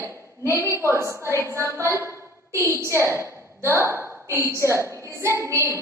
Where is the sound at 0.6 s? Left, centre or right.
Right.